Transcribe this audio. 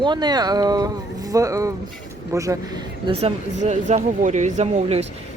Боже, заговорююсь, замовлююсь.